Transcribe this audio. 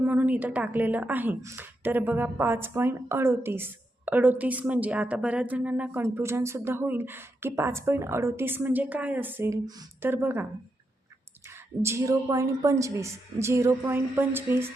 म्हणून इथं टाकलेलं आहे. तर बघा, 5.38, 38 म्हणजे आता बऱ्याच जणांना कन्फ्युजनसुद्धा होईल की 5.38 म्हणजे काय असेल. तर बघा, 0.25, 0.25.